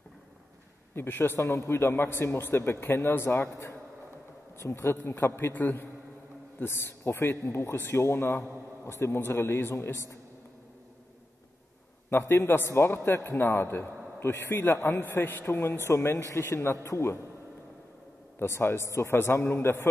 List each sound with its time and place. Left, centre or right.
0.9 s a man's voice: left
4.6 s a man's voice: left
12.1 s a man's voice: left
15.5 s speech: left
16.3 s a man's voice: left
16.8 s speech: left
18.4 s speech: left